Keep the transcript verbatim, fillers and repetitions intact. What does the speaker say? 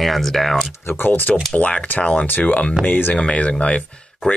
Hands down. The Cold Steel Black Talon two, amazing, amazing knife. Great.